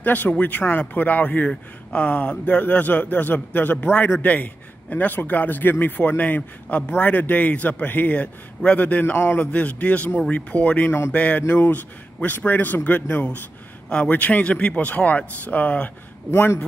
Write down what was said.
That's what we're trying to put out here. There's a brighter day, and that's what God has given me for a name, brighter days up ahead. Rather than all of this dismal reporting on bad news, we're spreading some good news. We're changing people's hearts, one